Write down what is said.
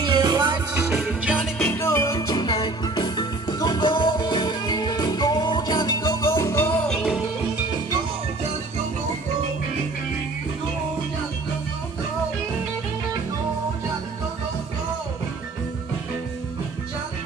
Lights singing Johnny Be Good tonight. Go, go, go, Johnny, go, go, go. Go, Johnny, go, go, go. Go, Johnny, go, go, go. Go, Johnny, go, go, go. Johnny.